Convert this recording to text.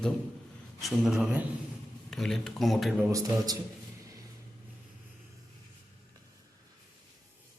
একদম সুন্দরভাবে টয়লেট কমোটের ব্যবস্থা আছে।